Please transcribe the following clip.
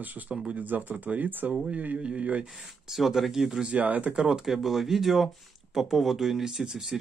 Что ж там будет завтра твориться? Ой-ой-ой-ой. Все, дорогие друзья, это короткое было видео по поводу инвестиций в